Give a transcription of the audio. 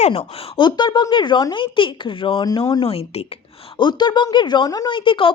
কেন? উত্তরবঙ্গের রণনৈতিক।